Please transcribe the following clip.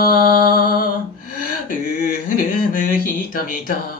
潤む瞳と。